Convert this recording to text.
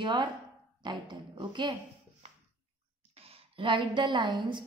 Your title. Okay. Write the lines.